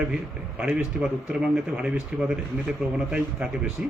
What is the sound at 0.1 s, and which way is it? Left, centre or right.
Speech, centre.